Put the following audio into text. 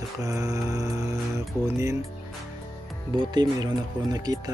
Saka kunin. Buti meron ako nakita.